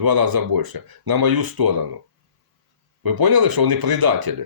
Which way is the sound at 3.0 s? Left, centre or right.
Right.